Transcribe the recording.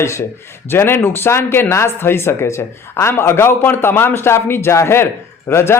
છે, જેને નુકસાન કે નાશ થઈ શકે છે. આમ અગાઉ પણ તમામ સ્ટાફની જાહેર રજા.